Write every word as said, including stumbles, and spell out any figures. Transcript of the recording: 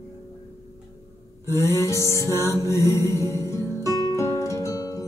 Bésame.